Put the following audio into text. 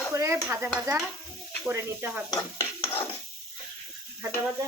করে ভাজা ভাজা করে নিতে হবে। ভাজা ভাজা।